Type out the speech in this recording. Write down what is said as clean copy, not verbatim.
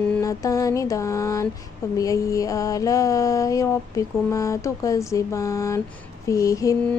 جنتان دان. فبأي آلاء ربكما تكذبان؟ فيهن.